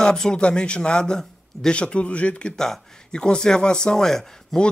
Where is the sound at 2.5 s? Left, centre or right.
Centre.